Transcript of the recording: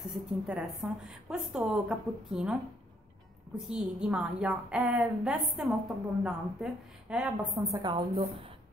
Se ti interessano. Questo cappottino così di maglia è veste molto abbondante, è abbastanza caldo.